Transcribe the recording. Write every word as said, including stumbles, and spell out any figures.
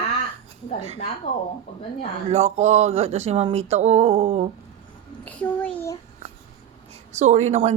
Galit na ako. Pag ganyan. Loko, galit na si Mamita, oh. Sorry. Sorry naman.